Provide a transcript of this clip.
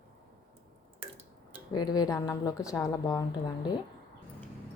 వేడి వేడి అన్నంలోకి చాలా బాగుంటుందండి.